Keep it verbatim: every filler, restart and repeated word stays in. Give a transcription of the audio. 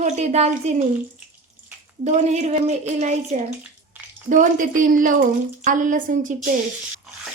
छोटी दालचिनी, दोन हिरव्या इलायच्या, दोन ते तीन लवंग, आलं लसूणची पेस्ट.